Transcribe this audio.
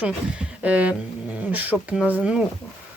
Щоб ну,